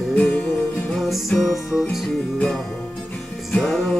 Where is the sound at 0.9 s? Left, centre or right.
Centre.